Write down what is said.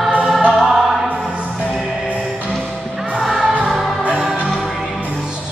The lion is singing and the dream is.